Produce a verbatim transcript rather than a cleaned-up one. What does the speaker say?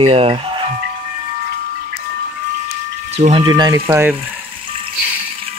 Uh, two hundred ninety-five.